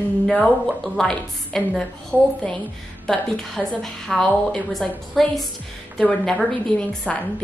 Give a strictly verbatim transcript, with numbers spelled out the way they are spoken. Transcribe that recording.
No lights in the whole thing, but because of how it was like placed, there would never be beaming sun.